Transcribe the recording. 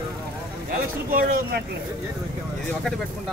Election code ఉందంటే ఇది ఒకటి పెట్టుకుంటా.